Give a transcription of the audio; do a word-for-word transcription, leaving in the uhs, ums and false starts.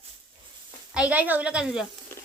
Ay guys, ulakan siya.